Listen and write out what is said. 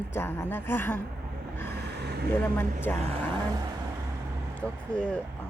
จ๋านะคะ เยอรมันจ๋า ก็คือ